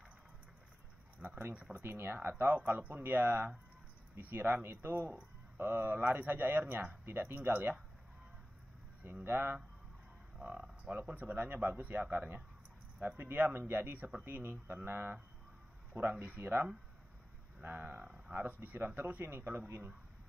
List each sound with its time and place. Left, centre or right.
1.2 s a sound: right
1.7 s speech: right
9.0 s speech: right
10.4 s speech: right
17.6 s speech: right